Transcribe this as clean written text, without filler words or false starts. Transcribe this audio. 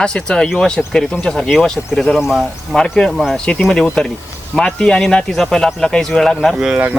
असेच युवा शेतकरी, तुमच्यासारखे युवा शेतकरी जर मार्केट शेतीमध्ये उतरली, माती आणि नाती जपायला आपल्याला काहीच वेळ लागणार. वेळ लागणार.